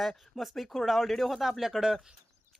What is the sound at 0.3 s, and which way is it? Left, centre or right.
Speech, centre.